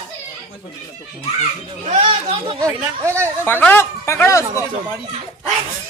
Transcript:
पकड़ो, पकड़ो उसको।